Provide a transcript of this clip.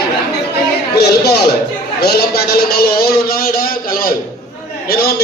మీరు వెళ్ళిపోవాలి. వేలంపేటలో ఉన్న వాళ్ళు ఎవరు ఉన్నా ఇక్కడ కలవాలి. నేను.